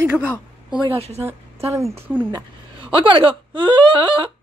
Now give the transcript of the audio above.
Tinkerbell. Oh my gosh, it's not even including that. I gotta go. Ah!